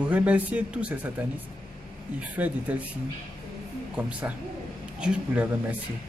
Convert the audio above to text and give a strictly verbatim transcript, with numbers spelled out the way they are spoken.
Pour remercier tous ces satanistes, il fait de tels signes comme ça, juste pour les remercier.